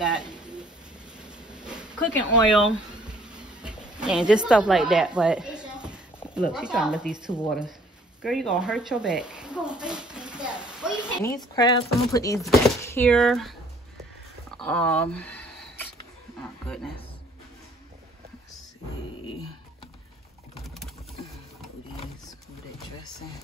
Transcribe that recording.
Got cooking oil and just stuff like that. But look, she's trying to lift these two waters. Girl, you gonna hurt your back. And these crabs, I'm gonna put these back here. Oh goodness. Let's see. Move these, move that dressing.